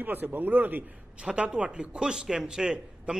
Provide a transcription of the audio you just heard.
પાસે બંગલો નથી, છતાં તું આટલી ખુશ કેમ છે? તમને